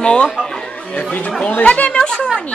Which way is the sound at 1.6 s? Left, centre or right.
Left.